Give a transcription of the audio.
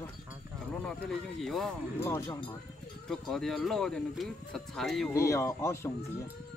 Lúc nào thế là những gì đó lo cho nó. Cho có thì lo thì nó cứ sạch sạch đi. Vì ở xong gì.